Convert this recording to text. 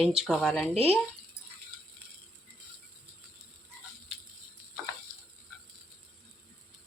వేయించుకోవాలండి.